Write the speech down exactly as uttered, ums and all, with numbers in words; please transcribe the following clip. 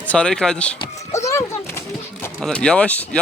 Sarayı kaydır. O zaman Hadi yavaş.